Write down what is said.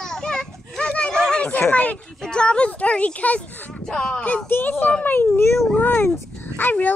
Yeah, because I don't want to get my pajamas dirty because these are my new ones. I really.